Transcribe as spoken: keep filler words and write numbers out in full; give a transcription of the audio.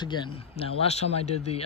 Again, now last time I did the